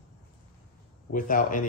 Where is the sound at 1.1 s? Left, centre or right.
Left.